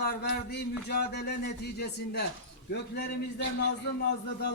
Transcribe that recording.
Verdiği mücadele neticesinde göklerimizde nazlı nazlı.